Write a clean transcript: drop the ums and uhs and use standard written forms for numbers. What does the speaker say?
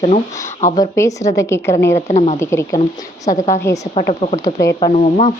அவர் பேசுகிறத கேட்குற நேரத்தை நம்ம அதிகரிக்கணும். ஸோ அதுக்காக ஏசப்பாட்ட ஒப்பு கொடுத்து ப்ரேயர் பண்ணுவோமா?